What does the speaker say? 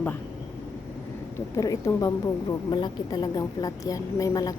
Ba? Pero itong bamboo grove, malaki talagang flat yan. May malaki.